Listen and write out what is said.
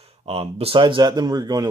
Besides that, then we're going to